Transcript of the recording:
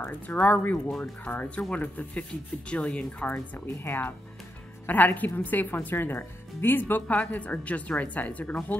Or our reward cards, or one of the 50 bajillion cards that we have, but how to keep them safe once they're in there. These book pockets are just the right size. They're going to hold